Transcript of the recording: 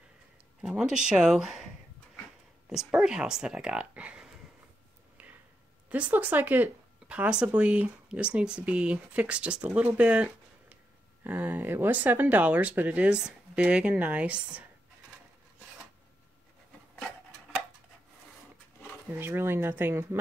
And I want to show this birdhouse that I got. This looks like it possibly just needs to be fixed just a little bit. It was $7, but it is big and nice. There's really nothing